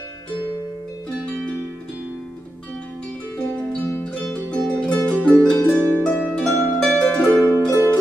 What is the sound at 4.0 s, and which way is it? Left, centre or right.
Music, centre.